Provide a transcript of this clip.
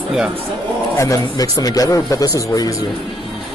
Yeah. And then mix them together, but this is way easier.